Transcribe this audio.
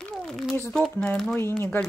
Ну, не сдобная, но и не